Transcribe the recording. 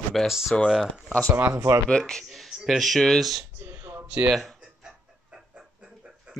The best. So that's what I'm asking for, a book, pair of shoes. So yeah.